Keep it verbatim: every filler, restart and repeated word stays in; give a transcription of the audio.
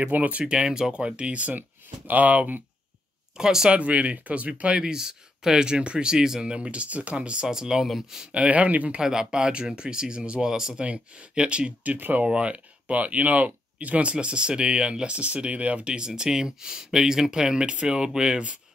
He had one or two games are quite decent. Um, quite sad, really, because we play these players during pre-season, then we just kind of decide to loan them. And they haven't even played that bad during pre-season as well. That's the thing. He actually did play all right. But, you know, he's going to Leicester City, and Leicester City, they have a decent team. Maybe he's going to play in midfield with